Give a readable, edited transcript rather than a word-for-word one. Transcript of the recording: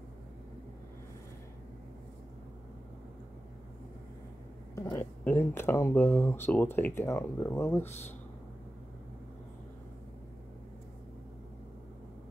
Alright, then combo, so we'll take out their Lois.